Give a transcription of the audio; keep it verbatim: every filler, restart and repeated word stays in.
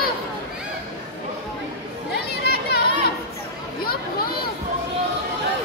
Nelly raakt de hoofd. Job hoofd.